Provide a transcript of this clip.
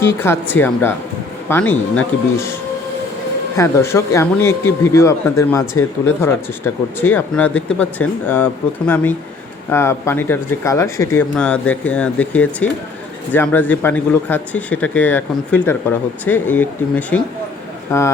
কি খাচ্ছি আমরা, পানি নাকি বিষ? হ্যাঁ দর্শক, এমনই একটি ভিডিও আপনাদের মাঝে তুলে ধরার চেষ্টা করছি। আপনারা দেখতে পাচ্ছেন, প্রথমে আমি পানিটার যে কালার সেটি আপনারা দেখিয়েছি যে আমরা যে পানিগুলো খাচ্ছি সেটাকে এখন ফিল্টার করা হচ্ছে এই একটি মেশিন।